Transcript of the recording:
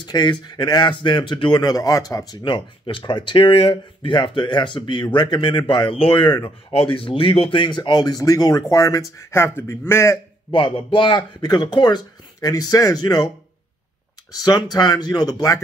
Case and ask them to do another autopsy. No, there's criteria. It has to be recommended by a lawyer, and all these legal things, all these legal requirements have to be met, blah, blah, blah. Because of course, and he says, you know, sometimes, you know, the black